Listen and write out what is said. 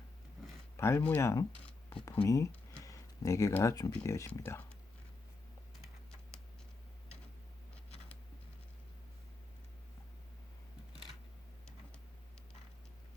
발 모양 부품이 4개가 준비되어 있습니다.